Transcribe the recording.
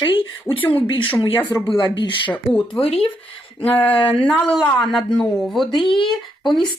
У цьому більшому я зробила більше отворів, налила на дно води, помістила.